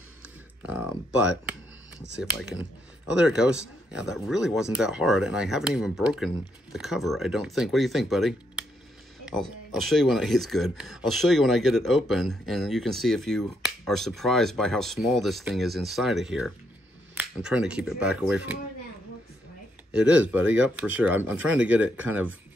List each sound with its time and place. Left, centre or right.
0.6 s speech: centre
19.9 s speech: centre